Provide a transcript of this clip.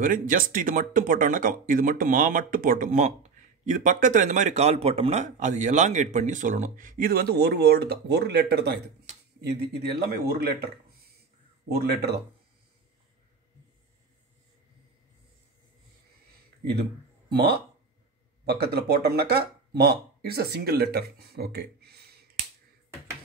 வெறும் ஜஸ்ட் இது மட்டும் போட்டோம்னாக்கா, இது மட்டும் மா மட்டும் போட்டோம், மா இது பக்கத்தில் இந்த மாதிரி கால் போட்டோம்னா அது எலாங்கேட் பண்ணி சொல்லணும். இது வந்து ஒரு வேர்டு தான், ஒரு லெட்டர் தான் இது. இது எல்லாமே ஒரு லெட்டர், ஒரு லெட்டர் தான். இது மா பக்கத்தில் போட்டோம்னாக்கா மா, it's a single letter. Okay.